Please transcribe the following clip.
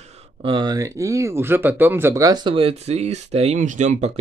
И уже потом забрасывается, и стоим, ждем, пока.